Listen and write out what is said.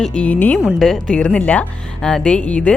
ഇനിയുമുണ്ട്, തീർന്നില്ല. ദേ ഇത്.